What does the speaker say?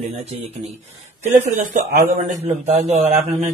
लेना चाहिए कि नहीं। चलिए फिर दोस्तों आगे बढ़ने से पहले बता दो, अगर आपने मेरे